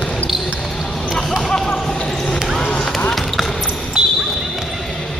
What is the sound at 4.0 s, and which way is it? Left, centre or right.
Basketball bounce, right.